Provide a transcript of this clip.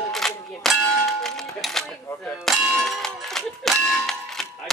They're gonna be a for me at this point, so.